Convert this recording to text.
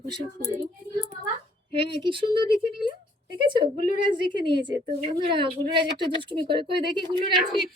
বসে খুলবো। হ্যাঁ, কি সুন্দর লিখে নিল, দেখেছো? গুল্লুরাজ লিখে নিয়েছে। তো বন্ধুরা, গুল্লুরাজ একটু দুষ্টুমি করে, কই দেখি গুল্লুরাজকে।